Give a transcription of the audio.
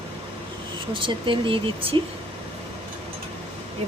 সর্ষের তেল দিয়ে দিচ্ছি।